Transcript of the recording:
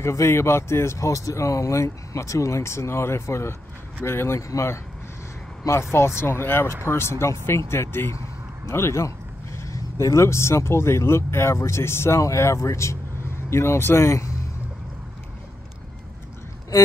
A video about this, post the link, my two links and all that for the Reddit link. My thoughts on the average person don't think that deep. No, they don't. They look simple, they look average, they sound average. You know what I'm saying?